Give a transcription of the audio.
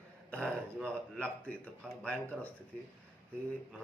जेव्हा लागते तर फार भयंकर असते ते. ते.